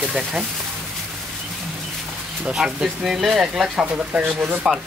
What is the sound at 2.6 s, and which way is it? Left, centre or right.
Speech, centre.